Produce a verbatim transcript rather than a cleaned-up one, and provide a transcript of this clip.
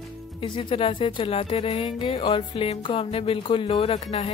इसी तरह से चलाते रहेंगे और फ्लेम को हमने बिल्कुल लो रखना है।